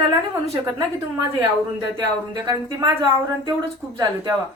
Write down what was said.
त्याला नाही म्हणू शकत ना की तुम्ही माझं हे आवरून द्या, ते आवरून द्या, कारण ते माझं आवरण तेवढंच खूप झालं तेव्हा.